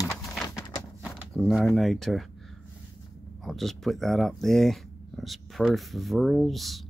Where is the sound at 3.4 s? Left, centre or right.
Centre.